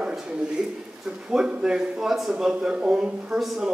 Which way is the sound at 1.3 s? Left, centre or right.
Centre.